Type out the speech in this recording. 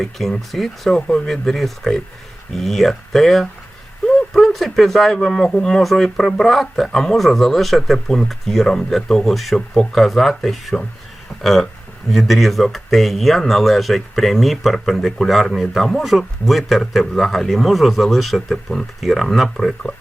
Кінці цього відрізка є Т. Ну, в принципі, зайве можу і прибрати, а можу залишити пунктиром для того, щоб показати, що відрізок ТЕ належить прямій перпендикулярній да. Можу витерти взагалі, можу залишити пунктиром. Наприклад.